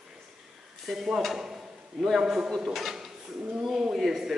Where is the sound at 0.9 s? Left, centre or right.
Centre.